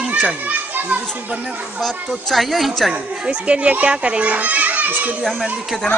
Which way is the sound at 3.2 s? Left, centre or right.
Right.